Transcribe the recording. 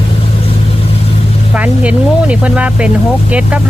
ฝันเห็นงูนี่เพิ่นว่าเป็น67กับ